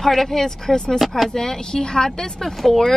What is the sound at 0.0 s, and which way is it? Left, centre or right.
Speech, centre.